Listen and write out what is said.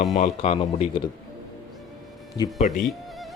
நம்மால் காண முடிகிறது. இப்படி.